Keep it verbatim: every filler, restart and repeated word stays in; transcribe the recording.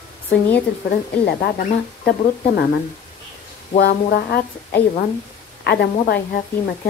صينية الفرن إلا بعدما تبرد تماما، ومراعاة أيضا عدم وضعها في مكان.